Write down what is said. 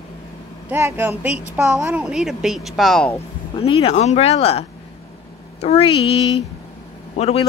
Daggum beach ball. I don't need a beach ball. I need an umbrella. 3. What are we